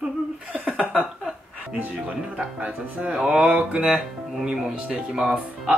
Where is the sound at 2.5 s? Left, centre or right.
Right.